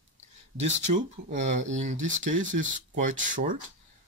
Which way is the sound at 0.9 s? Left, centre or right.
Centre.